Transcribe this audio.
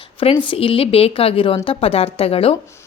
Friends, ಇಲ್ಲಿ ಬೇಕಾಗಿರುವಂಥ ಪದಾರ್ಥಗಳು.